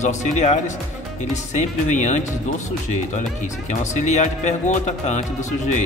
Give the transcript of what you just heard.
Os auxiliares, eles sempre vêm antes do sujeito. Olha aqui, isso aqui é um auxiliar de pergunta, tá antes do sujeito.